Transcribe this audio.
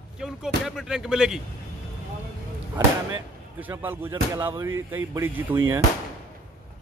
कि उनको cabinet rank मिलेगी। हरियाणा में कृष्णपाल गुर्जर के अलावा भी कई बड़ी जीत हुई हैं।